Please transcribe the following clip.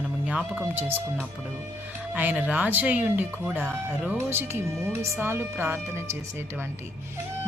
జ్ఞాపకం చేసుకున్నప్పుడు ఆయన రాజయ్యుండి కూడా రోజుకి 3 సార్లు ప్రార్థన చేసేటువంటి.